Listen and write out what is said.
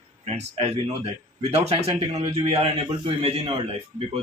Friends, as we know that without science and technology we are unable to imagine our life, because